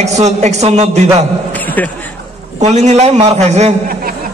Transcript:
100 note duita. Colony lai mar khaise.